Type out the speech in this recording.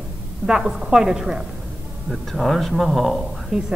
That was quite a trip. The Taj Mahal. He said.